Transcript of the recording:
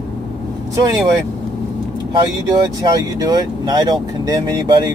So anyway, how you do it's how you do it, and I don't condemn anybody.